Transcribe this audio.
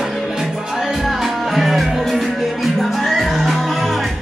Like wahala. Oh, easy baby, wahala.